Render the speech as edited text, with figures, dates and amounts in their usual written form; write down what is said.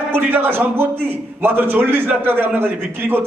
1 কোটি টাকা সম্পত্তি মাত্র 40 লাখ টাকা আপনার কাছে বিক্রি করতে।